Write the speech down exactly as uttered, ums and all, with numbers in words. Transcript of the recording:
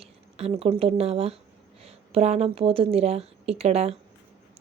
అనుకుంటున్నావా? ప్రాణం పోతుందిరా ఇక్కడ.